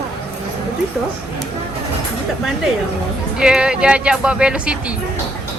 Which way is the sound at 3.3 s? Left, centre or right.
Centre.